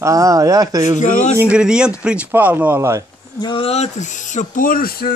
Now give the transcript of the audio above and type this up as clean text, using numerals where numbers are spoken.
A, iată, e ingredientul principal, nu ăla. Da, săpunul și.